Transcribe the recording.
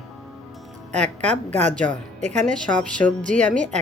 1 cup গাজর। এখানে সব সবজি আমি